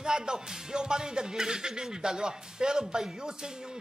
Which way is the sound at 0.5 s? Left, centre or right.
Right.